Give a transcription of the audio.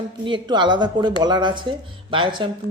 নিয়ে একটু আলাদা করে বলার আছে। বায়োচ্যাম্প।